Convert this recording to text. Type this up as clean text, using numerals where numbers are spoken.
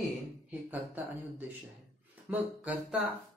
हे कर्ता आणि उद्देश आहे. मग कर्ता.